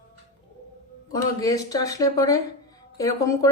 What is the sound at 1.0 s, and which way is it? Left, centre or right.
Speech, centre.